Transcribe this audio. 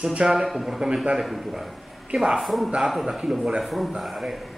Sociale, comportamentale e culturale, che va affrontato da chi lo vuole affrontare.